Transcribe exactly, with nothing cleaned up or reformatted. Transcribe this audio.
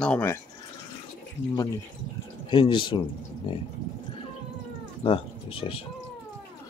な、お前。ほんまに、返事するんね。なあ、よしよし。